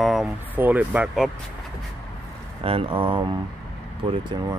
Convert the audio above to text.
Fold it back up and put it in one.